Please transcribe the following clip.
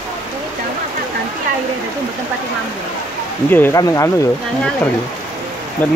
Ini ganti airnya, dadi mboten pati mambu. Nggih, kan anu ya, muter nggih.